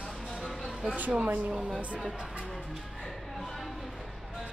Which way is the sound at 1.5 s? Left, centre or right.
Centre.